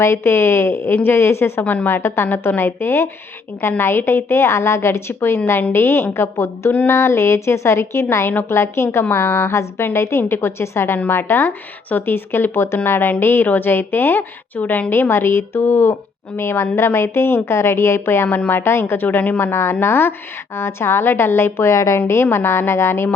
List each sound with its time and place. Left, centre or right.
0.0 s a woman's voice: left
1.6 s a woman's voice: left
2.0 s a woman's voice: left
10.9 s a woman's voice: left
19.4 s a woman's voice: left
21.9 s a woman's voice: left